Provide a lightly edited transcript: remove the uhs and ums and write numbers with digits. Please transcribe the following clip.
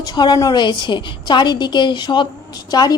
ছড়ানো রয়েছে চারিদিকে সব।